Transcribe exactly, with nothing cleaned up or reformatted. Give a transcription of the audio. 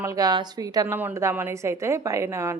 మామూలుగా స్వీట్ అన్నం వండుదామనేసి అయితే పైన.